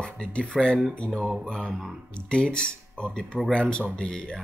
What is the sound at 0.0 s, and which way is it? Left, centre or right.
Speech, centre.